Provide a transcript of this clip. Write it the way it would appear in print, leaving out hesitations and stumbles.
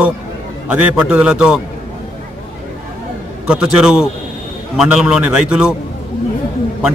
అదే పట్టుదలతో కొత్త చెరువు మండలంలోని రైతులు.